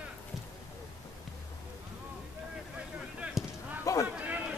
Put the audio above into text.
Πάμε.